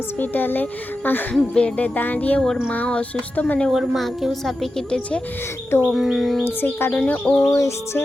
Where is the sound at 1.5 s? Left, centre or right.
Centre.